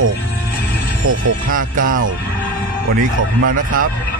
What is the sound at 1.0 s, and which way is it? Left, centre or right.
Speech, right.